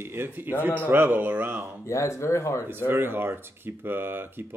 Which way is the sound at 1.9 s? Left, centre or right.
Left.